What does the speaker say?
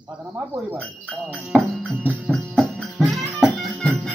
பதனமா போய் பாருங்க.